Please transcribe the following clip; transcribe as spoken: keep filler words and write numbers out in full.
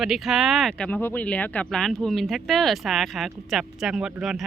วัสดีค่ะ กลับมาพบกันอีกแล้วกับร้านภูมินแท็กเตอร์ สาขากุดจับจังหวัดอุดรธา